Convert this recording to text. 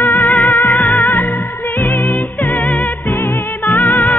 Nincs többé.